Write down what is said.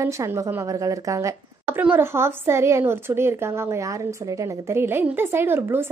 சண்முகம் அவர்கள் இருக்காங்க. அப்புறம் ஒரு half sorry and ஒரு சுடி இருக்காங்க. அவங்க யாருன்னு சொல்லிட்டு எனக்கு தெரியல. இந்த சைடு ஒரு ப்ளூ.